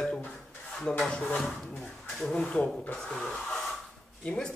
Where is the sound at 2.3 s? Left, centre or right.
Centre.